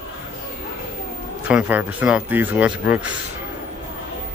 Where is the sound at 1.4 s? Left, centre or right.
Centre.